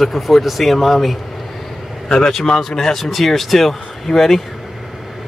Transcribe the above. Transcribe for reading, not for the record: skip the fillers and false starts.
Looking forward to seeing Mommy. I bet your mom's going to have some tears too. You ready?